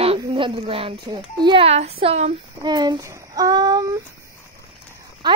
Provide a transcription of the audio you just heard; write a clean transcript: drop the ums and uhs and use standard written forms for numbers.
The ground too. Yeah, so, And I